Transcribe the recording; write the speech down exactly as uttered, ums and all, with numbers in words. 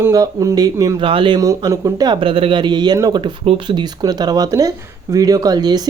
ఉండి మేము రాలేము అనుకుంటే ఆ బ్రదర్ గారి ఏమన్నా ఒకటి ప్రూఫ్స్ తీసుకున్న తర్వాతనే వీడియో కాల్ చేసి.